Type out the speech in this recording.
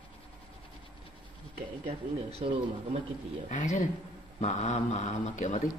Kệ ra cũng được, solo mà có mất cái gì. Ai chứ này. Mở kiểu mở.